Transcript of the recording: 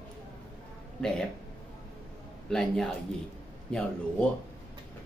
Đẹp là nhờ gì? Nhờ lụa.